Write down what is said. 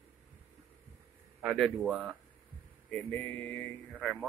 Ada dua. Ini remote.